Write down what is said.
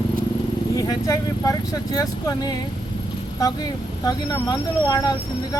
ఈ హెచ్ఐవి పరీక్ష చేసుకొని తగిన మందులు వాడాల్సిందిగా.